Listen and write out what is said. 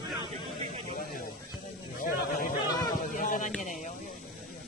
Zraněný, jo.